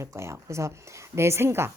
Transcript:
거예요. 그래서 내 생각.